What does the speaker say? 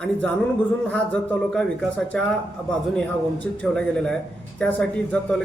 आणि जाणून बुजून हा जत तालुका विकासाच्या बाजूने हा वंचित ठेवला गेलेला आहे. त्यासाठी जत तालुक्यात.